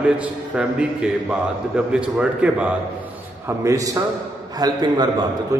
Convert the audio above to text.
WH family के बाद, WH word के बाद हमेशा हेल्पिंग वर्ब आता है। तो।